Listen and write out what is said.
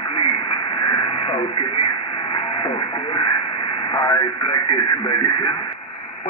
Okay, of course, I practice medicine.